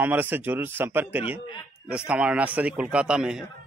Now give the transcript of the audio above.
हमारे से ज़रूर संपर्क करिए। दोस्तों हमारा नर्सरी कोलकाता में है।